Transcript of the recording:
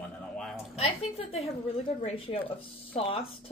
One in a while. I think that they have a really good ratio of sauce to